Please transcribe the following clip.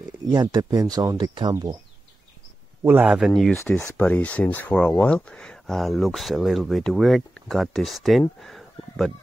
Yeah, it depends on the combo. Well, I haven't used this putty since for a while. Looks a little bit weird. Got this stand, but